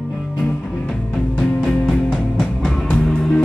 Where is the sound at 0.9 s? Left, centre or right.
Centre.